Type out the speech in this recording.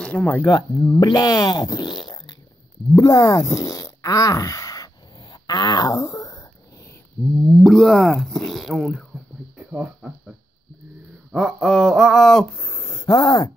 Oh my god. Blah. Blah. Ah. Ow. Blah. Oh no, my god. Uh-oh, uh-oh. Ah.